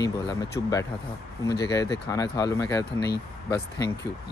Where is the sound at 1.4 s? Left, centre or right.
Left.